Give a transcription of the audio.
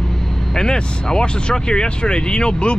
And this, I washed the truck here yesterday. Did you know Blue